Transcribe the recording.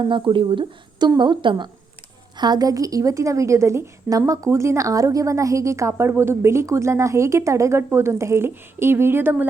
ಕುಡಿಯುವುದು ತುಂಬ ಉತ್ತಮ. ಹಾಗಾಗಿ ಇವತ್ತಿನ ವಿಡಿಯೋದಲ್ಲಿ ನಮ್ಮ ಕೂದಲಿನ ಆರೋಗ್ಯವನ್ನು ಹೇಗೆ ಕಾಪಾಡ್ಬೋದು, ಬಿಳಿ ಕೂದಲನ್ನು ಹೇಗೆ ತಡೆಗಟ್ಬೋದು ಅಂತ ಹೇಳಿ ಈ ವಿಡಿಯೋದ ಮೂಲಕ.